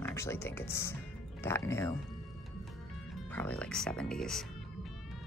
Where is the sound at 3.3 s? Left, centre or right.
Centre.